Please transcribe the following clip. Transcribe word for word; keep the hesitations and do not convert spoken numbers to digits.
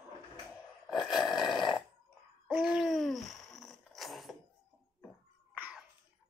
Mm.